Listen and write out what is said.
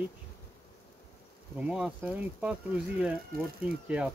Aici, frumoasă, în 4 zile vor fi încheiate.